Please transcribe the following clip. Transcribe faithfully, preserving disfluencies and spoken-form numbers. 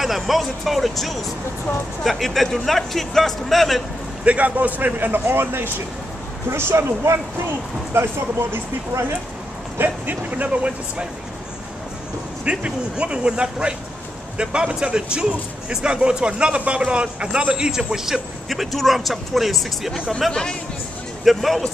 Moses told the Jews that if they do not keep God's commandment, they got to go to slavery under all nations. Could you show me one proof that is talking about these people right here? That, these people never went to slavery. These people, women were not raped. The Bible tells the Jews is going to go to another Babylon, another Egypt with ship. Give me Deuteronomy chapter twenty and sixty. Because remember, the Moses.